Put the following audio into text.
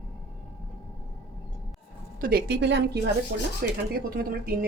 তো দেখতেই পেলে আমি কিভাবে করলাম। তো এখান থেকে প্রথমে তোমরা 3।